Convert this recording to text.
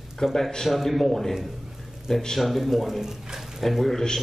Come back Sunday morning, next Sunday morning, and we'll just